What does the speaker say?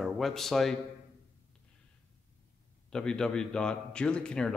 Our website, www.juliekinnear.